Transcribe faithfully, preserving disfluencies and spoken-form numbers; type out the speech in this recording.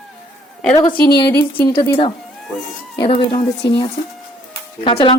এ দেখো চিনি এনে দিয়েছি, চিনিটা দিয়ে দাও। এ দেখো এটার মধ্যে চিনি আছে, কাঁচা লঙ্কা।